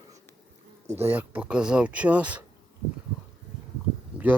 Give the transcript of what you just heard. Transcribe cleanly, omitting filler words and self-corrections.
Да, як показав час, я.